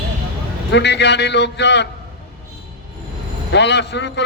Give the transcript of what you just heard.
গুণী জ্ঞানী লোকজন বলা শুরু করে।